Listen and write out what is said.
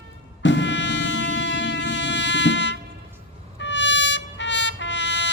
(no speech)